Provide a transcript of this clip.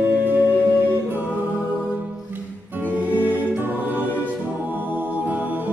Hebt euch.